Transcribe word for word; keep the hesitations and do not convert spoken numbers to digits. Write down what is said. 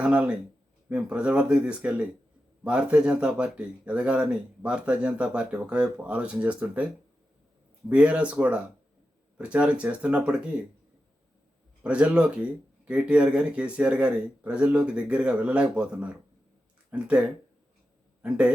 విధానాల్ని మేము ప్రజల వద్దకు తీసుకెళ్ళి భారతీయ జనతా పార్టీ ఎదగాలని భారతీయ జనతా పార్టీ ఒకవైపు ఆలోచన చేస్తుంటే, బీఆర్ఎస్ కూడా ప్రచారం చేస్తున్నప్పటికీ ప్రజల్లోకి కేటీఆర్ కానీ కేసీఆర్ కానీ ప్రజల్లోకి దగ్గరగా వెళ్ళలేకపోతున్నారు. అంటే అంటే.